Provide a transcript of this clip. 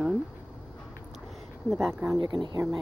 In the background, you're going to hear my